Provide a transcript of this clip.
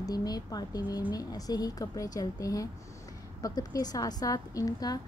में, party wear में ऐसे ही कपड़े चलते हैं। वक्त के साथ साथ इनका।